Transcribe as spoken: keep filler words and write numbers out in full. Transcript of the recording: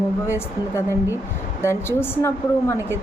మువ్వ వేస్తుంది కదండి. దాన్ని చూసినప్పుడు మనకి.